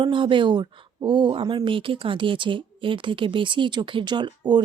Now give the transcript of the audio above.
হবে ওর। ও আমার মেয়েকে কাঁদিয়েছে, এর থেকে বেশি চোখের জল ওর।